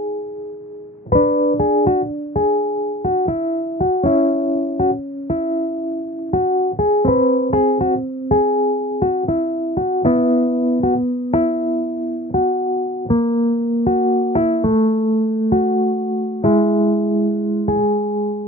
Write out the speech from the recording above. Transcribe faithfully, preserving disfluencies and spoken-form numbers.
(no speech)